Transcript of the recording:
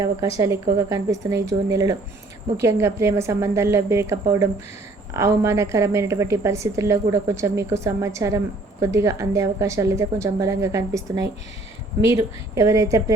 అవకాశాలు ఎక్కువగా కనిపిస్తున్నాయి జూన్ నెలలో. ముఖ్యంగా ప్రేమ సంబంధాల్లో బ్రేకప్ అవడం, అవమానకరమైనటువంటి పరిస్థితుల్లో కూడా కొంచెం మీకు సమాచారం కొద్దిగా అందే అవకాశాలు అయితే కొంచెం బలంగా కనిపిస్తున్నాయి. మీరు ఎవరైతే